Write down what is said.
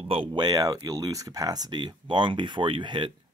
Bow way out, you'll lose capacity long before you hit